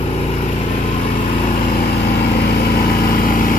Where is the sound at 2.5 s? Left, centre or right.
Left.